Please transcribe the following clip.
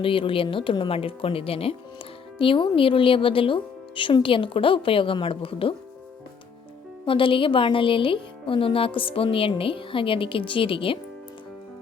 ಈರುಳ್ಳಿಯನ್ನು ತುಂಡು ಮಾಡಿಟ್ಕೊಂಡಿದ್ದೇನೆ. ನೀವು ನೀರುಳ್ಳಿಯ ಬದಲು ಶುಂಠಿಯನ್ನು ಕೂಡ ಉಪಯೋಗ ಮಾಡಬಹುದು. ಮೊದಲಿಗೆ ಬಾಣಲೆಯಲ್ಲಿ ಒಂದು 4 ಸ್ಪೂನ್ ಎಣ್ಣೆ, ಹಾಗೆ ಅದಕ್ಕೆ ಜೀರಿಗೆ.